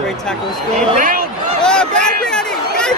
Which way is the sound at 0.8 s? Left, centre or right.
Right.